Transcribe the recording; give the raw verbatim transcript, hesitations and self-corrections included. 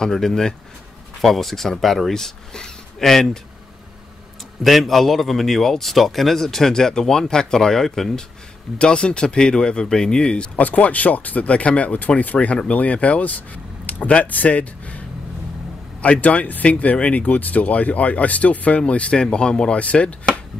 hundred in there, five or six hundred batteries, and then a lot of them are new old stock. And as it turns out, the one pack that I opened doesn't appear to ever been used. I was quite shocked that they come out with twenty-three hundred milliamp hours. That said, I don't think they're any good still. I, I, I still firmly stand behind what I said.